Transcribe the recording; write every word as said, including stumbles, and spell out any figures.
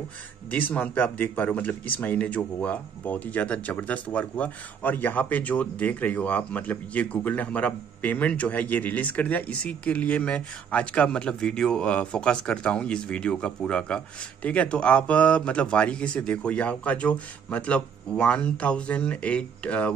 This month पे आप देख पा रहे हो, मतलब इस महीने जो हुआ बहुत ही ज़्यादा ज़बरदस्त वर्क हुआ। और यहाँ पे जो देख रही हो आप, मतलब ये गूगल ने हमारा पेमेंट जो है ये रिलीज़ कर दिया। इसी के लिए मैं आज का मतलब वीडियो फोकस करता हूँ इस वीडियो का पूरा का, ठीक है। तो आप मतलब बारीकी से देखो, यहाँ का जो मतलब one thousand eight.